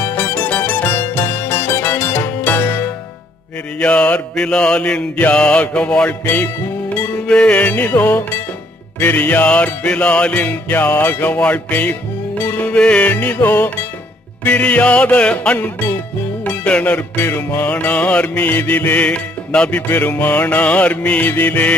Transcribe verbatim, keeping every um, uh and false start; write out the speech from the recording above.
பெரியார் பிலாலின் தியாக வாழ்க்கை கூறுவேணிதோ, பெரியார் பிலாலின் தியாக வாழ்க்கை கூறுவேணிதோ. பிரியாத அன்பு பூண்டனர் பெருமானார் மீதிலே, நபி பெருமானார் மீதிலே.